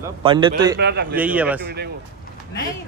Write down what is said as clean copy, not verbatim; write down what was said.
पंडित तो यही है बस। नहीं।